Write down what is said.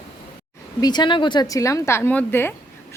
বিছানা গোছাচ্ছিলাম, তার মধ্যে।